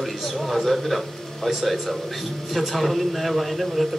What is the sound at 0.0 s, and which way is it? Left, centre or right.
A man's voice, centre.